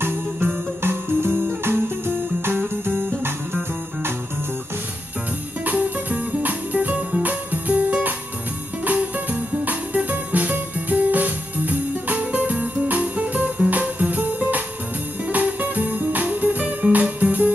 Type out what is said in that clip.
(no speech)